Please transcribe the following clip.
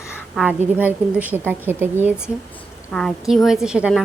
আর দিদিভাইয়ের কিন্তু সেটা খেটে গিয়েছে। আর কি হয়েছে সেটা না।